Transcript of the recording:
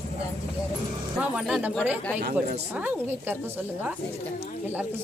1ஆம் நம்பரு கை போடு. உங்கள் வீட்டுக்காருக்கும் சொல்லுங்க, எல்லாருக்கும்.